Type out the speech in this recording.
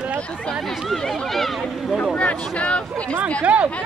Come on, go!